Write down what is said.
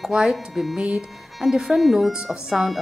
Required to be made and different notes of sound.